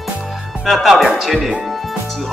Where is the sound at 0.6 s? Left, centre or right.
Centre.